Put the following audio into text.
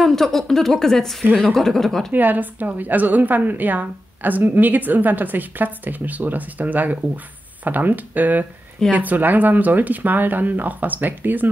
Unter Druck gesetzt fühlen. Oh Gott, oh Gott, oh Gott. Ja, das glaube ich. Also irgendwann, ja. Also mir geht's irgendwann tatsächlich platztechnisch so, dass ich dann sage, oh, verdammt, jetzt so langsam sollte ich mal dann auch was weglesen.